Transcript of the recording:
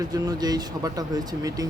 জন্য যেই সভাটা হয়েছে, মিটিং।